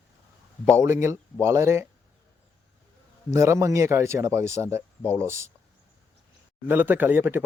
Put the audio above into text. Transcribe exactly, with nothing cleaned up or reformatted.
ബൗളിങ്ങിൽ വളരെ നിറം മങ്ങിയ കാഴ്ചയാണ് പാകിസ്ഥാന്റെ ബൗളേഴ്സ്. ഇന്നലത്തെ കളിയെപ്പറ്റി.